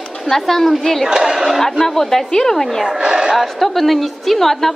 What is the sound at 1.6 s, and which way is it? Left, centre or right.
A woman's voice, centre.